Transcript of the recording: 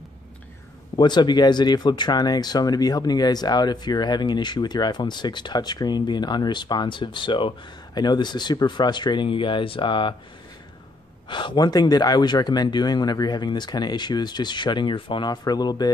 What's up, you guys? Eddie Fliptroniks. So I'm going to be helping you guys out if you're having an issue with your iPhone 6 touchscreen being unresponsive. So I know this is super frustrating, you guys. One thing that I always recommend doing whenever you're having this kind of issue is just shutting your phone off for a little bit.